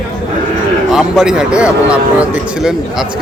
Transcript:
আমবাড়িহাটে এবং আপনারা দেখছিলেন আজকে।